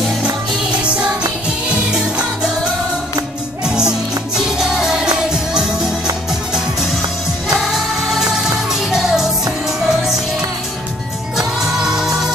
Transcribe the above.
でも一緒にいるほど信じられる。涙を少し。